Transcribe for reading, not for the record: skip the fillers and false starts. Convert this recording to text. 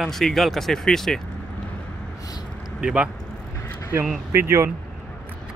Ng seagull kasi fish eh. 'Di ba? Yung pigeon.